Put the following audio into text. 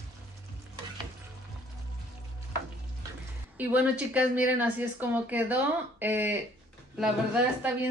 Y bueno, chicas, miren, así es como quedó. La verdad está bien.